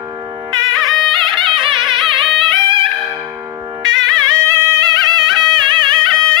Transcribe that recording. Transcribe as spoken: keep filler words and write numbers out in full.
(no speech)